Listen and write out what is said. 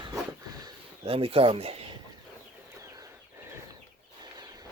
Zamykamy.